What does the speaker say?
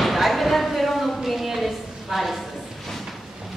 Dar viena Dvariono kūrinėlis – valsas.